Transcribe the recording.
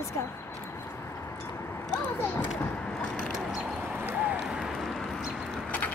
Let's go.